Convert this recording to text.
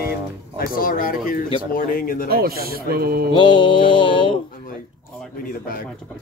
I saw Eradicator this morning, and then I just got hit by Whoa! I'm like, we need a bag.